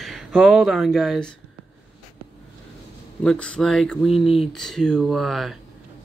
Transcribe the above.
Hold on, guys. Looks like we need to,